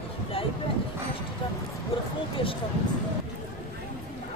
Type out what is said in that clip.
Ich bleibe, ich möchte dann, oder vorgestern.